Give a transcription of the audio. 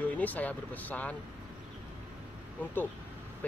Ini saya berpesan untuk.